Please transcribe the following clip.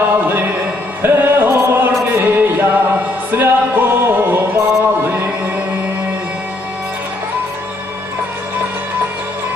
Георгія святкували.